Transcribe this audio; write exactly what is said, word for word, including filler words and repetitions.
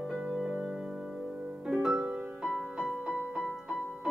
(no speech)